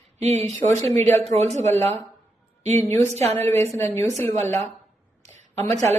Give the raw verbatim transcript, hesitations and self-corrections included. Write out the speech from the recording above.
ఈ social media trolls వల్ల, ఈ న్యూస్ ఛానల్ వేసిన న్యూస్ల వల్ల అమ్మ చాలా.